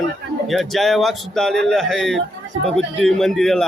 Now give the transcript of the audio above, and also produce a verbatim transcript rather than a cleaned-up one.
या जया वाघ सुद्धा आलेलं आहे भगवती देवी मंदिराला.